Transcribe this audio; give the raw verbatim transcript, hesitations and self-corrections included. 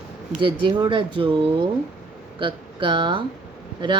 ججے ہوڑا جو، ککا۔